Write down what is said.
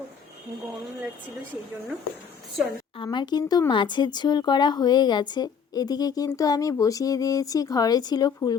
গরম লাগছিল সেই জন্য। চলো, আমার কিন্তু মাছের ঝোল করা হয়ে গেছে। এদিকে কিন্তু আমি বসিয়ে দিয়েছি, ঘরে ছিল ফুল।